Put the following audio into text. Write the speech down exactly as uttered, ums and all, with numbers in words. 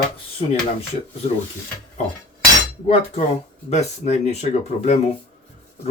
Zsunie nam się z rurki. O, gładko, bez najmniejszego problemu.